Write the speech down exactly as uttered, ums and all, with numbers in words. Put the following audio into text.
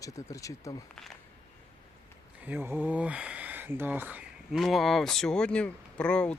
Бачите, торчить там його дах. Ну а сьогодні про.